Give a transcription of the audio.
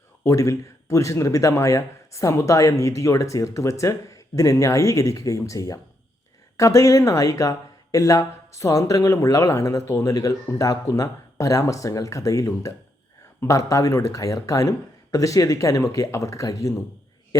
ഒടുവിൽ പുരുഷനിർമ്മിതമായ സമുദായ നീതിയോടെ ചേർത്തുവച്ച് ഇതിനെ ന്യായീകരിക്കുകയും ചെയ്യാം. കഥയിലെ നായിക എല്ലാ സ്വാതന്ത്ര്യങ്ങളുമുള്ളവളാണെന്ന തോന്നലുകൾ ഉണ്ടാക്കുന്ന പരാമർശങ്ങൾ കഥയിലുണ്ട്. ഭർത്താവിനോട് കയർക്കാനും പ്രതിഷേധിക്കാനുമൊക്കെ അവർക്ക് കഴിയുന്നു.